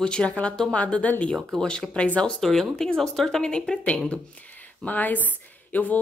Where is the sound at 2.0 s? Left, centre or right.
Left.